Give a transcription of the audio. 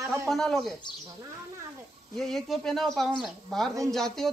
कब बना लोगे? बनाओ ना अब। ये क्यों पहना हो पाँव में? बाहर तुम जाते हो।